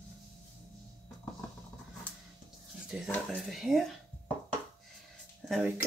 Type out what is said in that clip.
I'll do that over here. There we go.